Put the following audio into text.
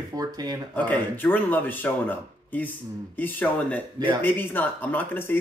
14. Okay, Jordan Love is showing up. He's showing that maybe he's not. I'm not going to say.